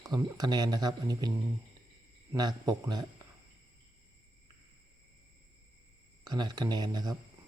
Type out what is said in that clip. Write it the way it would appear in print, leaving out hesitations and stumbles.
คะแนนนะครับ อันนี้เป็น นาคปกนะ ขนาดคะแนนนะครับ